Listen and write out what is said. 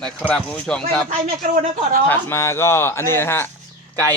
นะครับคุณผู้ชมครับ ไทยแม่กรูนะขอร้อง ถัดมาก็อันนี้นะฮะไก่